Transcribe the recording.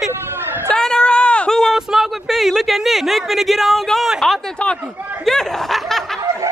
Turn her up. Who won't smoke with P? Look at Nick. Nick finna get on going. Austin talking. Get her.